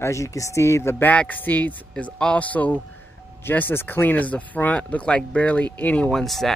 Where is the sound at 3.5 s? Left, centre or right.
Left.